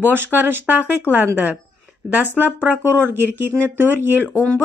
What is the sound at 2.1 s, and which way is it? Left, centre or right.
Speech, right.